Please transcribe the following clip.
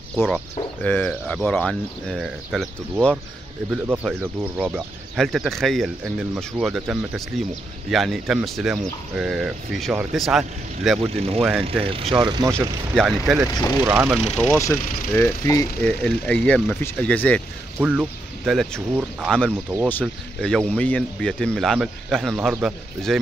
قرى عبارة عن 3 أدوار بالإضافة إلى دور رابع. هل تتخيل أن المشروع ده تم تسليمه، يعني تم استلامه في شهر 9، لابد أن هو هينتهي في شهر 12، يعني 3 شهور عمل متواصل في الأيام، مفيش أجازات، كله 3 شهور عمل متواصل يوميا بيتم العمل. إحنا النهارده زي